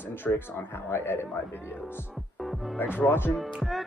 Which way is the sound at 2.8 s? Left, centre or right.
Left.